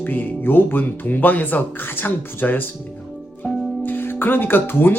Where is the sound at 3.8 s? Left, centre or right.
Left.